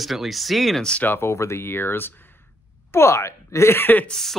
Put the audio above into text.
Seen and stuff over the years, but it's